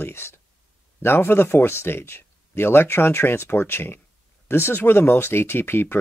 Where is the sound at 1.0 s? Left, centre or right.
Left.